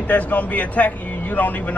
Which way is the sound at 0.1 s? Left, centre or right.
Left.